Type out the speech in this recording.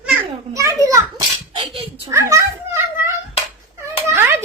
আর।